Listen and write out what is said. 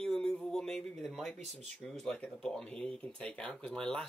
Removable maybe, but there might be some screws like at the bottom here you can take out, because my last